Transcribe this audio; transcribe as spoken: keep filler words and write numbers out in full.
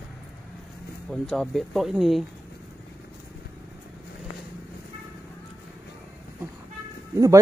Pohon cabe tok ini. Ini banyak.